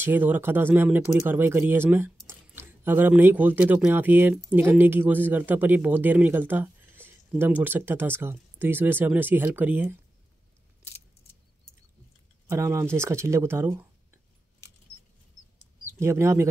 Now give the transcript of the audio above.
छेद हो रखा था इसमें, हमने पूरी कार्रवाई करी है इसमें। अगर हम नहीं खोलते तो अपने आप ही ये निकलने की कोशिश करता, पर ये बहुत देर में निकलता, दम घुट सकता था इसका। तो इस वजह से हमने इसकी हेल्प करी है। आराम आराम से इसका छिलक उतारो, ये अपने आप निकल।